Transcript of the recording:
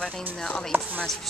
Waarin alle informatie.